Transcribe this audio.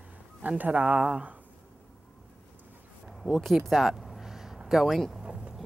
And ta-da! We'll keep that going.